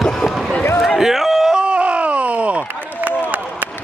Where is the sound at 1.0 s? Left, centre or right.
Centre.